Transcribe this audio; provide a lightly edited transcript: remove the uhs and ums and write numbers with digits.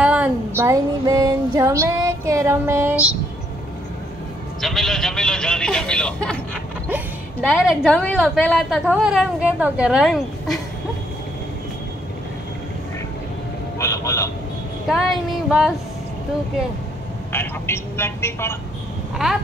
ભાઈની બેન જમે કે રમે? જમી લો, જમી લો, જલ્દી જમી લો. ડાયરેક્ટ જમી લો. પેલા તો ખબર એમ કેતો કે રમ. બોલો બોલો. કઈ નહીં, બસ તું કે. આ ઠંડી નથી લાગતી પણ? આ.